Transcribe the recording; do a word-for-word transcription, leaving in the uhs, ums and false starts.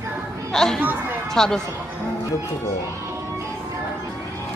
잘 웃어. 예쁘고.